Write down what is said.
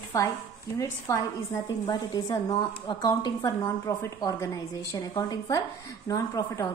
5. Units 5 is nothing but it is a accounting for non-profit organization. Accounting for non-profit.